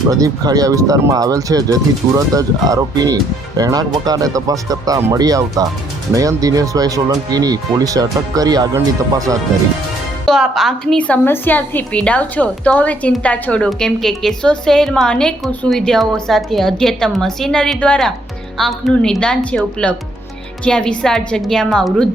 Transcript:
પ્રદીપ ખાડિયા વિસ્તારમાં આવેલ છે. જેથી તુરંત જ આરોપીની રહેણાંક મકાને તપાસ કરતા મળી આવતા નયન દિનેશભાઈ સોલંકીની પોલીસે અટક કરી આગળની તપાસ હાથ ધરી. તો આપ આંખની સમસ્યાથી પીડાવ છો તો હવે ચિંતા છોડો, કેમ કે કેશોદ શહેરમાં અનેક સુવિધાઓ સાથે અદ્યતન મશીનરી દ્વારા આંખનું નિદાન છે ઉપલબ્ધ. જ્યાં વિશાળ જગ્યામાં વૃદ્ધ.